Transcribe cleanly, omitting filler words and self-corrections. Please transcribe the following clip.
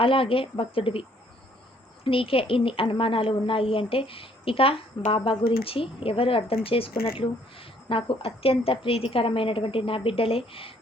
అలాగే భక్తుడివి. నీకే ఇన్ని అనుమానాలు ఉన్నాయి అంటే ఇక బాబా గురించి ఎవరు అర్థం చేసుకున్నట్లు? నాకు అత్యంత ప్రీతికరమైనటువంటి నా బిడ్డలే.